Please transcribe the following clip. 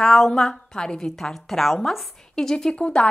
Calma para evitar traumas e dificuldades.